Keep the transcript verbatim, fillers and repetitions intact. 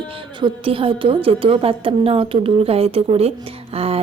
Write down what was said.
সত্যি হয়তো যেতেও পারতাম না অত দূর গাড়িতে করে। আর।